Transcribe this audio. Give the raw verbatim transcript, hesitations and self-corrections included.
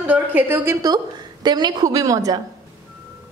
সুন্দর, খেতেও কিন্তু তেমনি খুবই মজা।